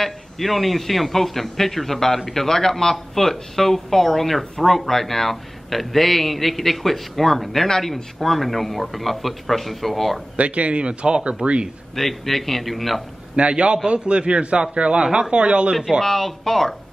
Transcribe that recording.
You don't even see them posting pictures about it because I got my foot so far on their throat right now that they quit squirming. They're not even squirming no more because my foot's pressing so hard. They can't even talk or breathe. They can't do nothing. Now, y'all both live here in South Carolina. How far y'all live apart? 50 miles apart.